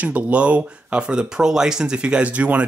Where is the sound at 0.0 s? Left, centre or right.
Right.